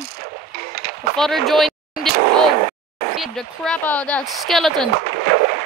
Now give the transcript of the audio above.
The father joined. Oh, get the crap out of that skeleton.